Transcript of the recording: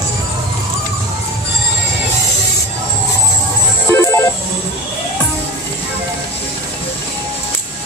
(no speech)